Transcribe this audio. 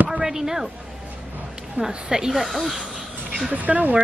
Already know. I'm gonna set you guys, oh, is this gonna work?